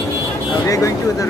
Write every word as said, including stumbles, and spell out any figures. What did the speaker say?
Uh, we are going to the